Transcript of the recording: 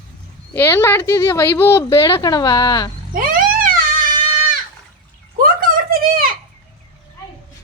ಏನ್ ಮಾಡ್ತಿದ್ಯಾ ವೈಭವ್? ಬೇಡ ಕಣವ. ಕೂತ್ಕೊಬಿಡ್ತೀನಿ.